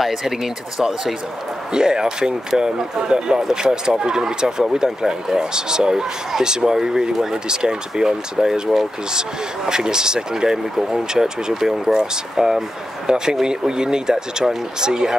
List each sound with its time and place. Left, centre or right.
1.7 s speech: right